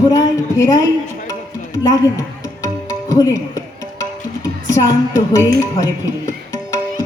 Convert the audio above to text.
ঘোরাই ফেরাই, লাগে না, খোলে না। শ্রান্ত হয়ে ঘরে ফিরি।